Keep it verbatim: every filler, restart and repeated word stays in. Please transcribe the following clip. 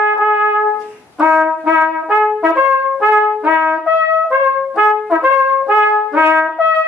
(no speech)